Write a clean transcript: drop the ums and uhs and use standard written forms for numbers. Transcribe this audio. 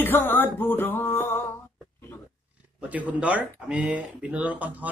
ঘাটবোৰত। অতি সুন্দৰ। আমি বিনোদন কণ্ঠত।